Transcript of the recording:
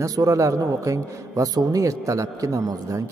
Suralarni o'qing va suvni ertalabki namozdan.